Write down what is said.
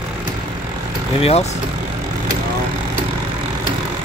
Anything else? No.